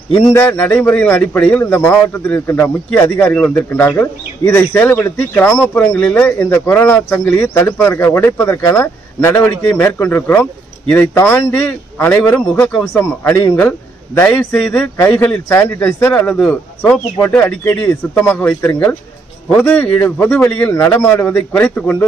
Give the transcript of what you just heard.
இந்த நடைமுறையின் அடிப்படையில் இந்த மாவட்டத்தில் இருக்கின்ற முக்கிய அதிகாரிகள் வந்திருக்கின்றார்கள். இதை செயல்படுத்தி கிராமப்புறங்களிலே இந்த கொரோனா சங்கிலியை தடுப்பதற்காக உடைப்பதற்கான நடவடிக்கையை மேற்கொண்டிருக்கிறோம். இதை தாண்டி அனைவரும் முகக்கவசம் அணியுங்கள். தயவு செய்து கைகளில் சானிடைசர் அல்லது சோப்பு போட்டு அடிக்கடி சுத்தமாக வைத்திருங்கள். பொது வழியில் நடமாடுவதை குறைத்துக் கொண்டு.